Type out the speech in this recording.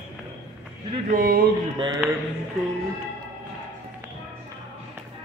You do drugs, you bad.